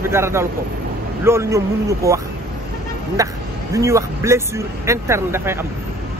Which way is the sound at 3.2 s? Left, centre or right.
Centre.